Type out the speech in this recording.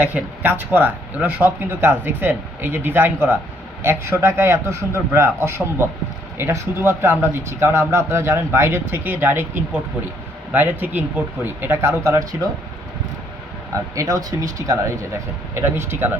দেখেন কাজ করা, এগুলো সব কিন্তু কাজ, দেখছেন এই যে ডিজাইন করা। 100 টাকায় এত সুন্দর ব্রা অসম্ভব। এটা শুধুমাত্র আমরা দিচ্ছি, কারণ আমরা আপনারা জানেন বাইরের থেকে ডাইরেক্ট ইম্পোর্ট করি, বাইরের থেকে ইম্পোর্ট করি। এটা কালো কালার ছিল, আর এটা হচ্ছে মিষ্টি কালার। এই যে দেখেন এটা মিষ্টি কালার।